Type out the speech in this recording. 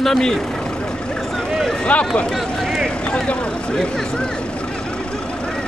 Ami. Frappe.